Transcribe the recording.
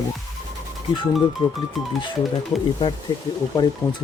কি সুন্দর প্রকৃতির দৃশ্য দেখো, এপার থেকে ওপারে পৌঁছে।